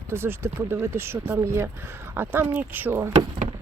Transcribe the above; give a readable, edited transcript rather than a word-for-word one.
То завжди подивитися, що там є. А там нічого.